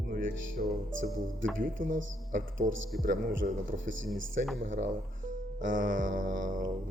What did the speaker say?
Ну, якщо це був дебют у нас акторський, прямо, ну, вже на професійній сцені ми грали.